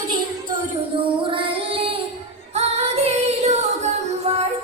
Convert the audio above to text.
ഉദിത്തൊരു നൂറല്ലേ ആകെ ലോകം.